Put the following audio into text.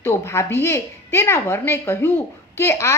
તો ભાભીએ તેના વરને કહ્યું કે આ